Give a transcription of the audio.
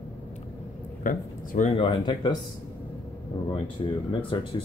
Okay, so we're gonna go ahead and take this, and we're going to mix our two